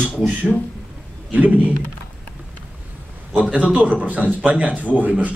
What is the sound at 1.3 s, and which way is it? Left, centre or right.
Speech, right.